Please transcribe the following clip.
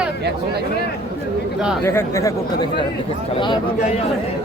দেখা দেখা করতে দেখে দেখে।